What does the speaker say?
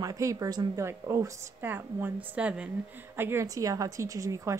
My papers and be like, oh snap, 1-7. I guarantee I'll have teachers be questioning.